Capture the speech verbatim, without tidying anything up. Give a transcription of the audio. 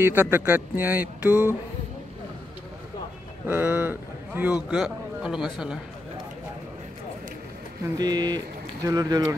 Terdekatnya itu eh, Yoga kalau nggak salah. Nanti jalur-jalur.